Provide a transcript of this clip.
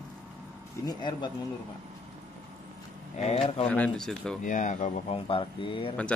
Ini R buat mundur, Pak. R kalau mau di situ. Ya, kalau Bapak mau parkir.